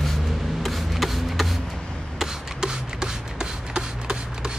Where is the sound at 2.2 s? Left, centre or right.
Centre.